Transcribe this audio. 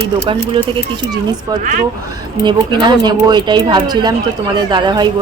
এই দোকানগুলো থেকে কিছু জিনিসপত্র নেবো কি না নেবো এটাই ভাবছিলাম। তো তোমাদের দাদাভাই।